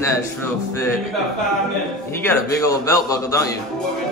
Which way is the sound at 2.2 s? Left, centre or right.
Centre.